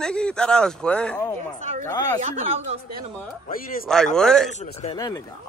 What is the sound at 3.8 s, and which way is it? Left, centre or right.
Speech, centre.